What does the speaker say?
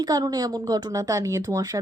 কারণে এমন ঘটনা তা নিয়ে ধোঁয়াশা।